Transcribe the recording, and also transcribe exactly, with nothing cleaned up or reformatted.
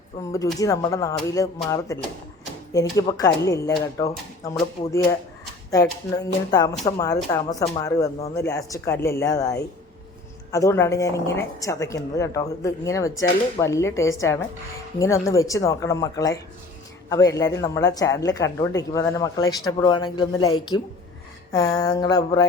രുചി നമ്മുടെ നാവിൽ മാറത്തില്ല. എനിക്കിപ്പോൾ കല്ലില്ല കേട്ടോ. നമ്മൾ പുതിയ ഇങ്ങനെ താമസം മാറി താമസം മാറി വന്നു വന്ന് ലാസ്റ്റ് കല്ലില്ലാതായി. അതുകൊണ്ടാണ് ഞാനിങ്ങനെ ചതയ്ക്കുന്നത് കേട്ടോ. ഇത് ഇങ്ങനെ വെച്ചാൽ വലിയ ടേസ്റ്റാണ്. ഇങ്ങനെ ഒന്ന് വെച്ച് നോക്കണം മക്കളെ. അപ്പോൾ എല്ലാവരും നമ്മളെ ചാനൽ കണ്ടുകൊണ്ടിരിക്കുമ്പോൾ തന്നെ മക്കളെ ഇഷ്ടപ്പെടുവാണെങ്കിൽ ഒന്ന് ലൈക്കും നിങ്ങളുടെ അഭിപ്രായം.